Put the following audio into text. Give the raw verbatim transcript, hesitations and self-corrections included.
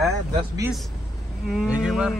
है दस बीस एक ही बार।